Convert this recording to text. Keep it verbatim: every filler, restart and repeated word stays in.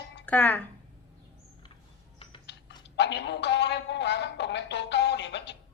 ค่ะ ฝันเห็นหมู่เก่าเนี่ยเพราะว่ามันต้องแม่นตัวเก่านี่มัน